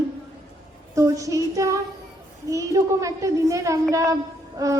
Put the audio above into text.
তো সেইটা এইরকম একটা দিনের আমরা।